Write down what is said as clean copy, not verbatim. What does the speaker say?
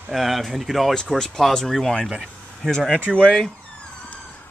And you can always, of course, pause and rewind, but here's our entryway.